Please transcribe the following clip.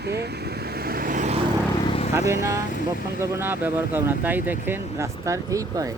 খাবে না, ভক্ষণ করবে না, ব্যবহার করবে না। তাই দেখেন রাস্তার এই পারে।